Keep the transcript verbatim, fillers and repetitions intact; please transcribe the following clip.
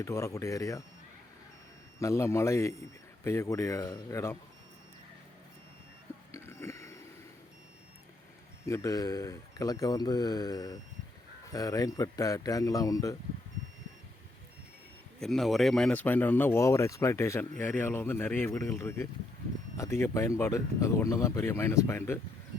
வரக்கூடிய ஏரியா. நல்ல மழை பெய்யக்கூடிய இடம். இங்கிட்டு கிழக்க வந்து ரெயின்பெட் டேங்கெலாம் உண்டு. என்ன ஒரே மைனஸ் பாயிண்ட் என்னன்னா ஓவர் எக்ஸ்ப்ளாய்டேஷன். ஏரியாவில் வந்து நிறைய வீடுகள் இருக்குது, அதிக பயன்பாடு. அது ஒன்று தான் பெரிய மைனஸ் பாயிண்ட்டு.